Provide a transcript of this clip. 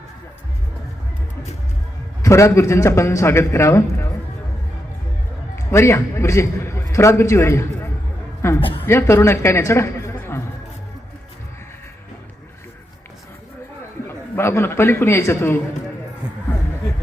थोरात गुरुजींचं आपण स्वागत करावं. वर या गुरुजी, थोरात गुरुजी वर या. हां, या तरुण आहेत, काय नाही, चढा. हां बाबू, पलीकडून यायचं तू.